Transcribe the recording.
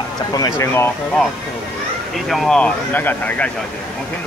食饭的生活吼。以上吼，咱共大家介绍一下。